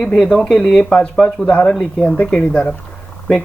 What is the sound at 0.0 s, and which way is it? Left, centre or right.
Speech, centre.